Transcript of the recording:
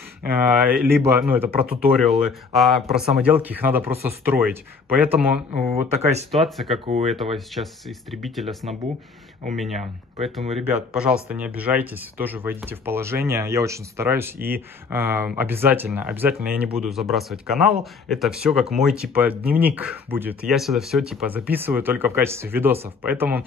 Либо, ну, это про туториалы, а про самоделки их надо просто строить. Поэтому вот такая ситуация, как у этого сейчас истребителя с Набу у меня. Поэтому, ребят, пожалуйста, не обижайтесь, тоже войдите в положение. Я очень стараюсь и обязательно, обязательно я не буду забрасывать канал. Это все как мой, типа, дневник будет. Я сюда все, типа, записываю только в качестве видосов. Поэтому